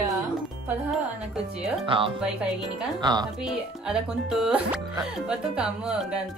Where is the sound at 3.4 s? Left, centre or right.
Centre.